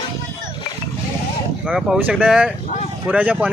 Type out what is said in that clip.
बघा, पाहू शकता पुराच्या पाण्यात.